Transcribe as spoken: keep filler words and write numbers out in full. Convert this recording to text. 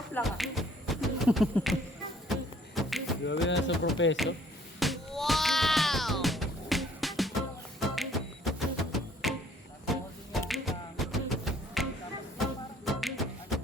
Lang ah. Grabe na sa professor. Wow!